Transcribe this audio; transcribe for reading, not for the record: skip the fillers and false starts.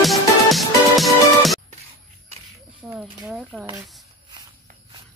So here guys.